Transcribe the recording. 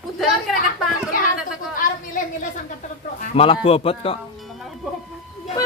Udanan kena panggul ngantek teko. Arep milih-milih sang ketrethokan. Malah bobot kok. Malah bobot.